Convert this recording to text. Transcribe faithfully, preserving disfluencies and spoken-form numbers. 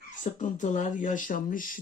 Sıkıntılar yaşamış.